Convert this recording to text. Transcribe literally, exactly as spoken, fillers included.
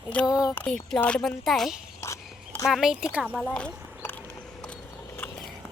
इथं प्लॉट बनताय. मामा इथे कामाला आहे.